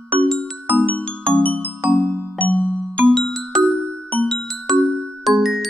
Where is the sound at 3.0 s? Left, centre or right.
Centre.